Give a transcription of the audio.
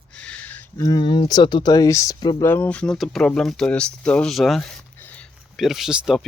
Co tutaj z problemów? No to problem to jest to, że pierwszy stop.